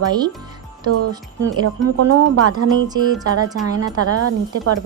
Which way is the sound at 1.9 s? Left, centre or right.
Right.